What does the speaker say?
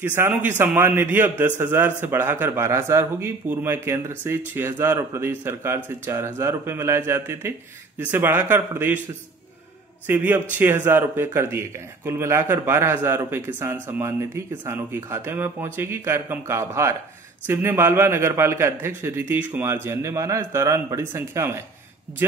किसानों की सम्मान निधि अब 10,000 से बढ़ाकर 12,000 होगी। पूर्व में केंद्र से 6,000 और प्रदेश सरकार से 4,000 रुपए मिलाए जाते थे, जिसे बढ़ाकर प्रदेश से भी अब 6,000 रुपए कर दिए गए हैं। कुल मिलाकर 12,000 रुपए किसान सम्मान निधि किसानों के खाते में पहुंचेगी। कार्यक्रम का आभार सिवनी मालवा नगरपालिका अध्यक्ष रितेश कुमार जैन ने माना। इस दौरान बड़ी संख्या में।